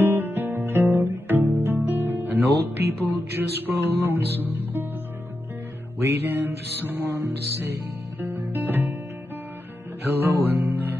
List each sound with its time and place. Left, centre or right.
0.0 s guitar: right
5.9 s music: right
10.1 s music: right